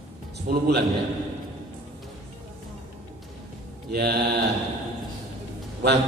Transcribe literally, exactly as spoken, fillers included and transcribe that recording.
Sepuluh bulan ya. Ya.